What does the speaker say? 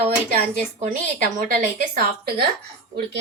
Stove అయితే on చేసుకొని టమోటాలు అయితే సాఫ్ట్గా ఉడికే.